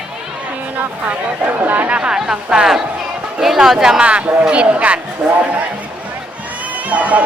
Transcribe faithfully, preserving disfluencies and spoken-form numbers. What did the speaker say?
นี่นะคะก็คือร้านอาหารต่างๆ ที่เราจะมากินกัน